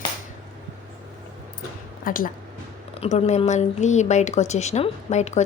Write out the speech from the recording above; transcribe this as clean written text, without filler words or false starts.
అట్లా ఇప్పుడు మేము మళ్ళీ బయటకు వచ్చేసినాం. బయటకు.